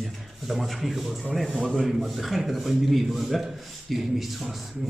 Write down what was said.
Когда матушка Ника благословляет, но в одно время мы отдыхали, когда пандемия была, да, 9 месяцев у нас.